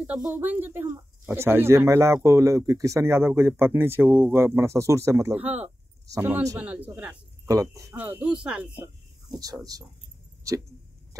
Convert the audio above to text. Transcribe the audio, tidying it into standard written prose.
तऽ बहू बनि जेतै हमर। अच्छा, जे महिला को किशन यादव के जे पत्नी छै वो ओकर अपना ससुर से मतलब हाँ संबंध बनल छै ओकरा गलत। हाँ, 2 साल से। अच्छा अच्छा, ठीक।